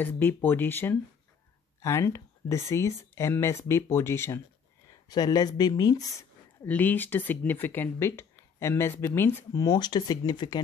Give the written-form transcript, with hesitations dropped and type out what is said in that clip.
LSB position and this is MSB position. So LSB means least significant bit, MSB means most significant.